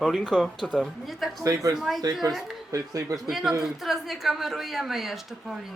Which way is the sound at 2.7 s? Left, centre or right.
Right.